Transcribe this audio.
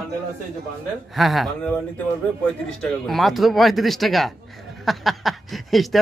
Bundle আছে, এই যে বান্ডেল। হ্যাঁ হ্যাঁ, বান্ডেল নিতে পারবে 35 টাকা করে, মাত্র 35 টাকা।